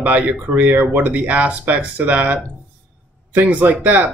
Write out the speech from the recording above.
About your career, what are the aspects to that, things like that.